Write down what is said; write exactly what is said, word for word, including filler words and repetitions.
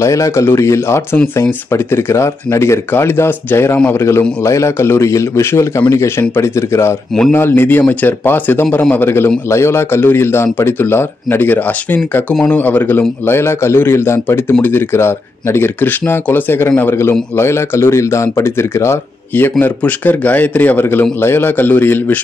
Loyola கல்லூரியில் arts and science படித்திருக்கிறார். நடிகர் காளிதாஸ் ஜெயராம் அவர்களும் லயோலா கல்லூரியில் விஷுவல் கம்யூனிகேஷன் படித்திருக்கிறார். முன்னாள் நிதியமைச்சர் ப சிதம்பரம் அவர்களும் லயோலா கல்லூரியில்தான் படித்துள்ளார். நடிகர் அஸ்வின் கக்குமானு அவர்களும் லயோலா கல்லூரியில்தான் படித்து முடித்திருக்கிறார். நடிகர் கிருஷ்ணா குலசேகரன் அவர்களும் லயோலா கல்லூரியில்தான் படித்திருக்கிறார். இயக்குனர் புஷ்கர் காயத்ரி அவர்களும் லயோலா கல்லூரியில்.